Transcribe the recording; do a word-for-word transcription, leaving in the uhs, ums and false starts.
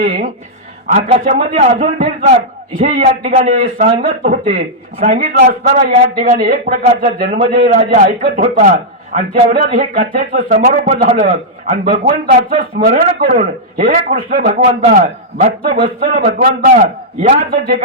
आकाशामध्ये अजून फिरतात हे या ठिकाणी सांगत होते. सांगितलं असताना या ठिकाणी एक प्रकारचा जन्मजय राजा ऐकत होता आणि तेवढ्यात हे कथेचं समारोप झालं आणि भगवंताचं स्मरण करून, हे कृष्ण भगवंता, भक्त वत्सल भगवंता, याच ठिकाणी.